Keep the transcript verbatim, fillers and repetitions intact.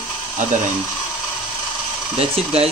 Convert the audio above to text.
other end. That's it guys.